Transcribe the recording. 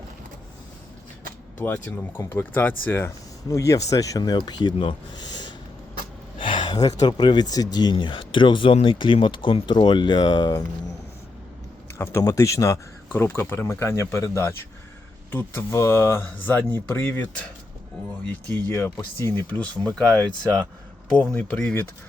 Платінум комплектація. Ну, є все, що необхідно. Електропривід сидінь, трьохзонний клімат-контроль, автоматична коробка перемикання передач. Тут в задній привід, який є постійний, плюс вмикається повний привід.